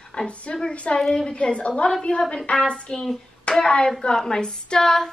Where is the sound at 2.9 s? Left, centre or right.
Left.